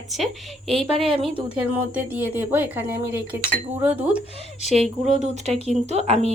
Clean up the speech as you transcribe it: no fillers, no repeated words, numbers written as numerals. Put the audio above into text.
এইবারে আমি দুধের মধ্যে দিয়ে দেব, এখানে আমি রেখেছি গুঁড়ো দুধ, সেই গুঁড়ো দুধটা কিন্তু আমি।